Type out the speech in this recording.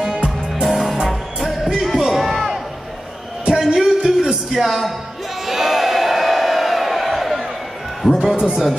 Hey people, can you do the ska? Yeah! Roberto Sanchez.